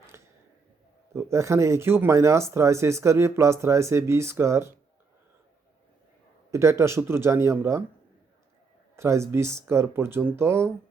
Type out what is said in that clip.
তো এখানে a cube minus thrice a square b plus thrice a b square, এটা একটা সূত্র জানি আমরা, thrice B square পর্যন্ত।